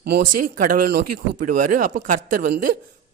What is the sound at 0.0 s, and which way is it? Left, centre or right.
Speech, right.